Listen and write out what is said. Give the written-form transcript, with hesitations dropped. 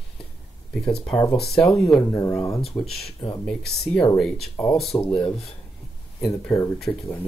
Because parvocellular neurons, which make CRH, also live in the paraventricular